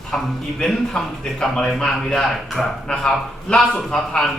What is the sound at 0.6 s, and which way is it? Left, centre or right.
A man's voice, centre.